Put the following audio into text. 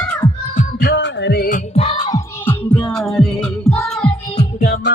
ধারে গারে।